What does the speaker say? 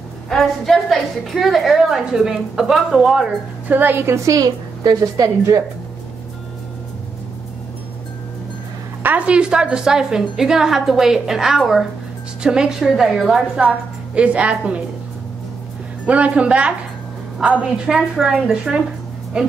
And I suggest that you secure the airline tubing above the water so that you can see there's a steady drip. After you start the siphon, you're going to have to wait an hour to make sure that your livestock is acclimated. When I come back, I'll be transferring the shrimp into